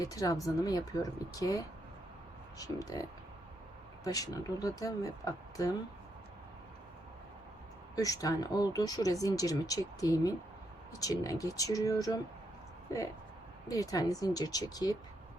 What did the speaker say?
Trabzanımı yapıyorum. 2. Şimdi başına doladım ve battım. 3 tane oldu. Şuraya zincirimi çektiğimin içinden geçiriyorum ve bir tane zincir çekip.